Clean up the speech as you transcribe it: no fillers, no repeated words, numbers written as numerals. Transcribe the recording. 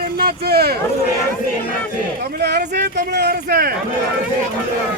என்னாச்சு? தமிழக அரசு, தமிழக அரசு.